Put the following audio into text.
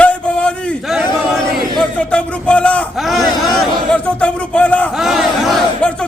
Jay Bhavani, Jay Bhavani. Parshottam Rupala, Parshottam Rupala.